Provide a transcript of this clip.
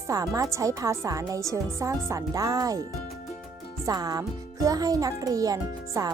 สามารถใช้ภาษาในเชิงสร้างสรรค์ได้ 3. เพื่อให้นักเรียนสา